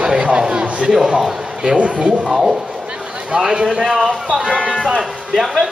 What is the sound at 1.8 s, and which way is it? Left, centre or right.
Speech, right.